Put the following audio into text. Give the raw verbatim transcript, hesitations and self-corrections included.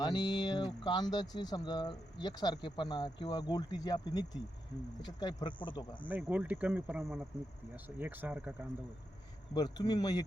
आणि कांद्याची समजा एकसारखेपणा किंवा गोलटी जी आपली निघती, हम्म. त्याच्यात काही फरक पडतो का? नाही, गोलटी कमी प्रमाणात निघते, असं एकसारखा कांदा होतो. बरं, तुम्ही मग हे.